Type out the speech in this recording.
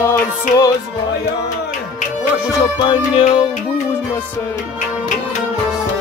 سوز وایان۔ وٕچھو پننیو بوٗز مسے۔